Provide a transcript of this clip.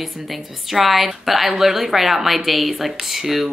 Do some things with Stride, but I literally write out my days like to